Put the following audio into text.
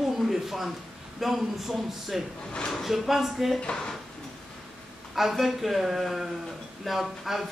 Pour nous défendre. Donc nous sommes seuls. Je pense que avec